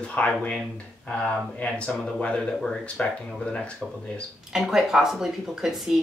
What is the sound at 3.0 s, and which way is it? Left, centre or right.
Speech, centre.